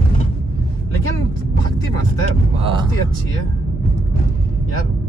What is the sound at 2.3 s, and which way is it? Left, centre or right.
Speech, centre.